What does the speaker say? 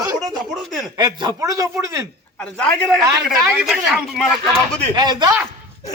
झपडू झपडूच दे. ए, झपडू झपडू देईन. अरे जा गेला का तिकडे? अरे जा की तिकडे. काम मला बघू दे. ए, जा.